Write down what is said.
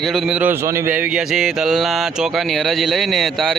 ખેડૂત મિત્રો, સોનીભાઈ આવી ગયા છે તલના ચોકાની હરાજી લઈને. તારીખ.